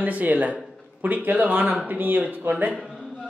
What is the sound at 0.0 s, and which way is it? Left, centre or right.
A man's voice, right.